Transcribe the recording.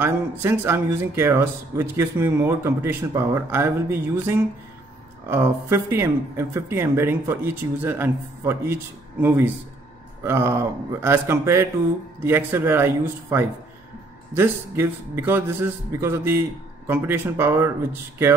Since I'm using Keras, which gives me more computational power, I will be using 50 embedding for each user and for each movies, as compared to the Excel where I used 5. This gives, because this is because of the computational power which